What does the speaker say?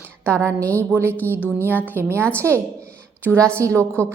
তারা নেই বলে কি দুনিয়া থেমে আছে? 84 লক্ষ।